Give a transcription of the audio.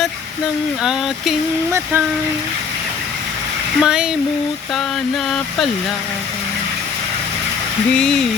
Ng aking mata, may muta na pala. Di.